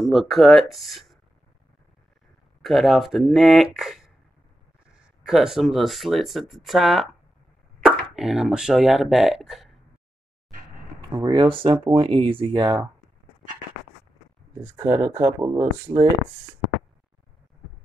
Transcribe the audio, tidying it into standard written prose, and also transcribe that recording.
Little cuts. Cut off the neck. Cut some little slits at the top. And I'm going to show y'all the back. Real simple and easy, y'all. Just cut a couple little slits.